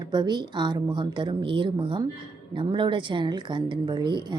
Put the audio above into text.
நற்பவி ஆறுமுகம் தரும் ஈறுமுகம். நம்மளோட சேனல் கந்தன் வழி.